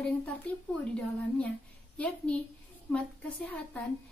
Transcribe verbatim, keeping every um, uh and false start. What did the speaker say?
Sering tertipu di dalamnya, yakni nikmat kesehatan.